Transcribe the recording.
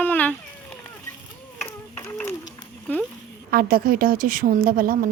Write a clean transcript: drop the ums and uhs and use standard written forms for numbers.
না। আর দেখো এটা হচ্ছে সন্ধ্যাবেলা, মানে।